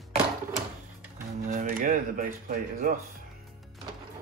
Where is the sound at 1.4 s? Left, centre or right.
Right.